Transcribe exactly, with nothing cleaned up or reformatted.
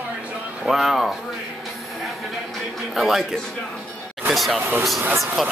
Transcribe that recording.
Wow. I like it. Check this out, folks. That's called.